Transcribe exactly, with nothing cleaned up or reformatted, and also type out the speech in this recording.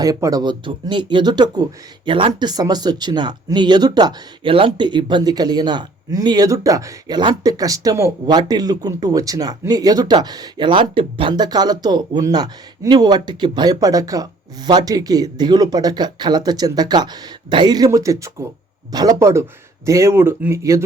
భయపడవద్దు. నీ ఎదుటకు ఎలాంటి సమస్య వచ్చినా, నీ ఎదుట ఎలాంటి ఇబ్బంది కలిగినా, నీ ఎదుట ఎలాంటి కష్టము వాటిల్లుకుంటూ వచ్చినా, నీ ఎదుట ఎలాంటి బంధకాలతో ఉన్నా, నీవు వాటికి భయపడక, వాటికి దిగులు పడక, కలత చెందక, ధైర్యము తెచ్చుకో, బలపడు. దేవుడు నీ ఎదుట.